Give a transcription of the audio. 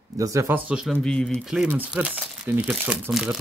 Das ist ja fast so schlimm wie Clemens Fritz, den ich jetzt schon zum dritten